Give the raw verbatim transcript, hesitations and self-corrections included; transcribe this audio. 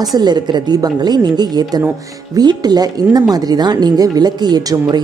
வாசல்ல இருக்கிற தீபங்களை நீங்க ஏத்தணும். வீட்டுல இந்த மாதிரி தான் நீங்க விளக்கு ஏற்றும் முறை.